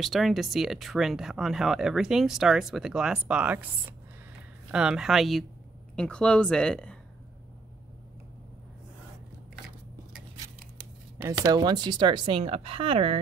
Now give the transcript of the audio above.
You're starting to see a trend on how everything starts with a glass box, how you enclose it. And so once you start seeing a pattern,